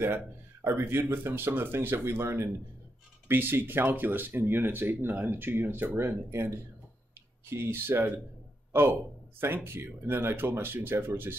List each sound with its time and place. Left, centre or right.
0.7 s speech: right
9.4 s speech: right